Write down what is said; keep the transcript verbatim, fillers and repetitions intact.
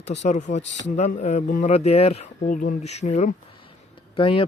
Tasarrufu açısından bunlara değer olduğunu düşünüyorum. Ben yap.